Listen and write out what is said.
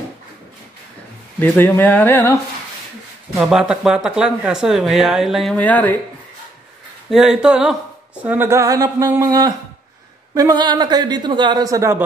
Dito yung may-ari, ano? Mabatak-batak lang, kaso mahihain lang yung may-ari. Kaya ito, ano? Sa naghahanap ng mga... May mga anak kayo dito nag-aaral sa Davao.